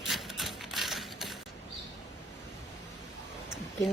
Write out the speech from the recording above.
กิน